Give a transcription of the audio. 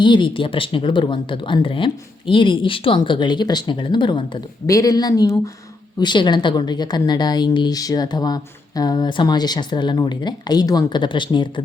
ಈ ರೀತಿಯ ಪ್ರಶ್ನೆಗಳು ಬರುವಂಥದ್ದು. ಅಂದರೆ ಇಷ್ಟು ಅಂಕಗಳಿಗೆ ಪ್ರಶ್ನೆಗಳನ್ನು ಬರುವಂಥದ್ದು. ಬೇರೆಲ್ಲ ನೀವು ವಿಷಯಗಳನ್ನು ತಗೊಂಡ್ರೆ, ಈಗ ಕನ್ನಡ, ಇಂಗ್ಲೀಷ್ ಅಥವಾ ಸಮಾಜಶಾಸ್ತ್ರ ಎಲ್ಲ ನೋಡಿದರೆ 5 ಅಂಕದ ಪ್ರಶ್ನೆ ಇರ್ತದೆ.